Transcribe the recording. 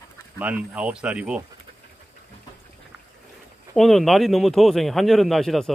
만 9살이고. 오늘 날이 너무 더워서 한여름 날씨라서.